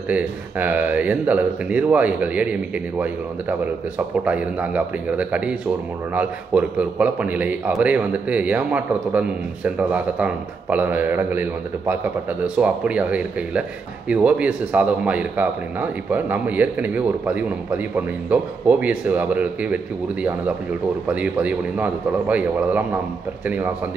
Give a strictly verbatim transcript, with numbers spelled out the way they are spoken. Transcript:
எந்த அளவிற்கு நிர்வாகிகள், ஏடிஎம்கே நிர்வாகிகள் வந்துட்டு அவர்களுக்கு சப்போர்ட்டாக இருந்தாங்க அப்படிங்கிறத கடைசி ஒரு மூணு நாள் ஒரு பெரு குழப்ப நிலை, அவரே வந்துட்டு ஏமாற்றத்துடன் சென்றதாகத்தான் பல இடங்களில் வந்துட்டு பார்க்கப்பட்டது. ஸோ அப்படியாக இருக்கையில் இது ஓபிஎஸ் சாதகமாக இருக்கா அப்படின்னா, இப்போ நம்ம ஏற்கனவே ஒரு பதிவு நம்ம பதிவு பண்ணியிருந்தோம், ஓபிஎஸ் அவர்களுக்கு வெற்றி உறுதியானது அப்படின்னு சொல்லிட்டு ஒரு பதிவு பதிவு பண்ணியிருந்தோம். அது தொடர்பாக எவ்வளவெல்லாம் நாம் பிரச்சனைகள்லாம் சந்தி